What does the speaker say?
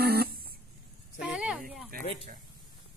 पहले हो गया। वेट।